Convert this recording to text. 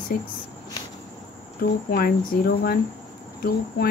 6, 2.01, 2.